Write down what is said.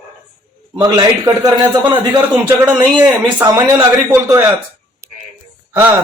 मग light cut करण्याचा पण अधिकार तुमच्याकडे नाहीये. मी सामान्य नागरिक बोलतोय आज. हा.